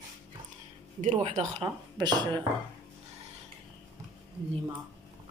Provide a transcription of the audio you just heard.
ندير واحدة أخرى باش اللي ما.